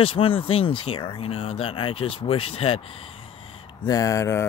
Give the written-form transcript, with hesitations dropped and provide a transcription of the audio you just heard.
Just one of the things here, you know, that I just wish that